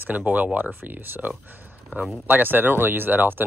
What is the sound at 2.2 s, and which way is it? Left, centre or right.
Speech, right.